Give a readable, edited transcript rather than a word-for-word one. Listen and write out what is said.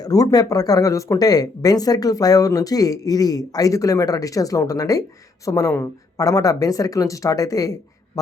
Route map ప్రకారంగా చూసుకుంటే Benz circle flyover నుంచి ఇది 5 కిలోమీటర్ల డిస్టెన్స్లో ఉంటుందండి. సో మనం పడమట బెంజ్ సర్కిల్ నుంచి స్టార్ట్ అయితే.